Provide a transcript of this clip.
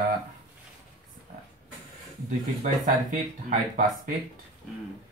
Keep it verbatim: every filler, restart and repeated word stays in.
দুই feet by চার fit, height পাঁচ ফিট। হুম।